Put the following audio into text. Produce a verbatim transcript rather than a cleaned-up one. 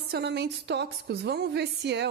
Relacionamentos tóxicos. Vamos ver se é.